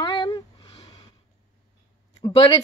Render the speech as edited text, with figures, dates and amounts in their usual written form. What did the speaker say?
But it's